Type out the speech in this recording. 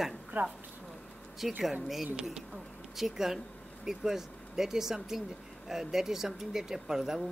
Craft work. Chikan mainly. Okay. Chikan, because that is something that a Parda.